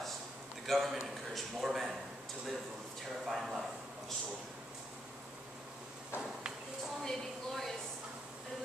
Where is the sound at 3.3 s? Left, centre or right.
Centre.